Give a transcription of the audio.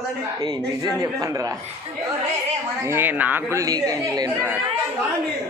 నిజం చెప్పండి రా, నాకు లీక్ అయింది లేంట్రా.